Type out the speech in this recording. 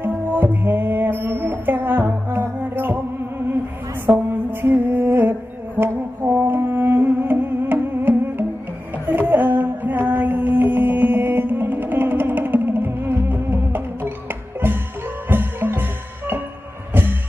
แถมเจ้าอารมณ์ สมชื่อของผม เริ่มใคร